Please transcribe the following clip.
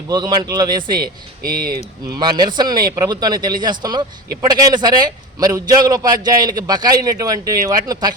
భోగిమంటల్లో వేసి ఈ మా నిరసనని ప్రభుత్వానికి తెలియజేస్తున్నాం. ఇప్పటికైనా సరే మరి ఉద్యోగుల ఉపాధ్యాయులకి బకాయి ఉన్నటువంటి వాటిని.